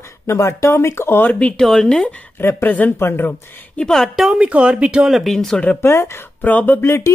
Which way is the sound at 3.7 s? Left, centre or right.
Centre.